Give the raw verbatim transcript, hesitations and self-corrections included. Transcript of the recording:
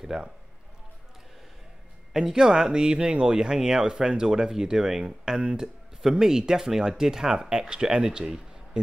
It up. And you go out in the evening or you're hanging out with friends or whatever you're doing, and for me, definitely I did have extra energy.